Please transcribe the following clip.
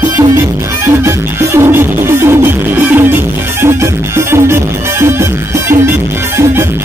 (no speech)